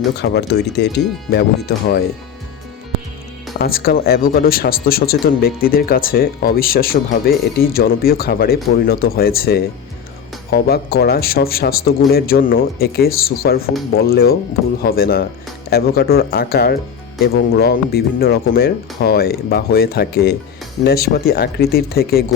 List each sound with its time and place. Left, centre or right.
0.2 s speech: left
3.6 s speech: left